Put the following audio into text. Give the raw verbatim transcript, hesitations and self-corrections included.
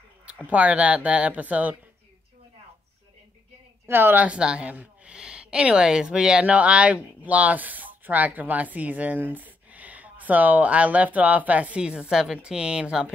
A part of that, that episode. No, that's not him. Anyways, but yeah, no, I lost track of my seasons. So I left off at season seventeen, so I'm